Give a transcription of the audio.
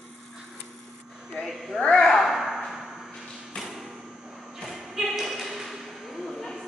Good girl. Here. Ooh, nice.